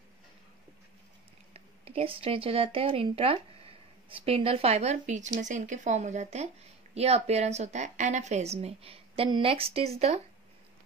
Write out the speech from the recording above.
ठीक है, स्ट्रेच हो जाते हैं और intra spindle fibre बीच में से इनके फॉर्म हो जाते हैं। ये अपीयरेंस होता है एनाफेज में। Then next is the